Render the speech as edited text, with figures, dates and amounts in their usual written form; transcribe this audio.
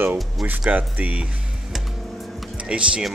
So we've got the HDMI.